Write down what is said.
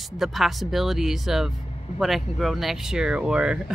The possibilities of what I can grow next year or